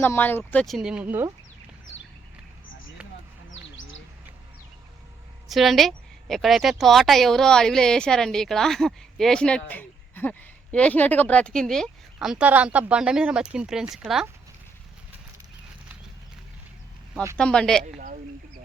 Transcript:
అమ్మా అని ఉరుకుతొచ్చింది ముందు. చూడండి, ఎక్కడైతే తోట ఎవరో అడవిలో వేసారండి. ఇక్కడ వేసినట్టుగా బ్రతికింది. అంతా బండ మీద బతికింది ఫ్రెండ్స్. ఇక్కడ మొత్తం బండే.